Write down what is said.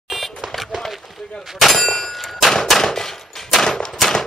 They got a.